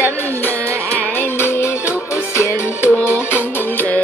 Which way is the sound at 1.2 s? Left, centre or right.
Left.